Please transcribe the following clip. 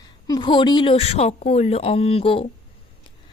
ভরিল সকল অঙ্গ।